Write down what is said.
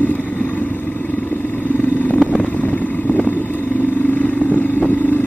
(no speech)